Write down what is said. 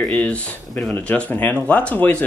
Here is a bit of an adjustment handle. Lots of ways to